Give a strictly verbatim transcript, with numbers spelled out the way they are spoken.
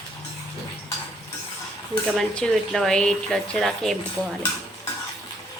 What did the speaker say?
ఇంకా మంచిగా ఇట్లా ఇట్లా వచ్చేదాకా వేపుకోవాలి.